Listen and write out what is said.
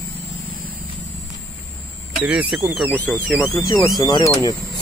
Через секунд как бы все, схема отключилась, все, нагрева нет.